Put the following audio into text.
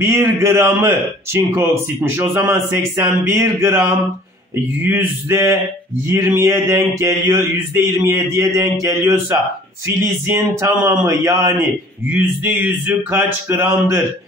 1 gramı çinko oksitmiş. O zaman 81 gram %20'ye denk geliyor, %27'ye denk geliyorsa filizin tamamı yani %100'ü kaç gramdır?